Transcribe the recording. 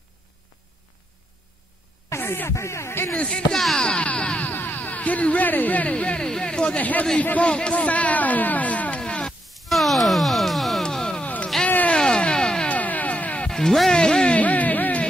In the sky, get ready for the heavy funk sound of L. Ray.